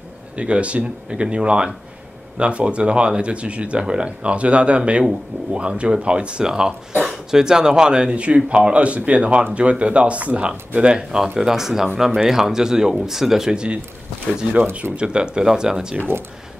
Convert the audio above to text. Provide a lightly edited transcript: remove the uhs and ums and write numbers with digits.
一个 new line。那否则的话呢，就继续再回来啊。所以它在每五行就会跑一次了哈。所以这样的话呢，你去跑20遍的话，你就会得到四行，对不对啊？得到四行，那每一行就是有五次的随机乱数，就得到这样的结果。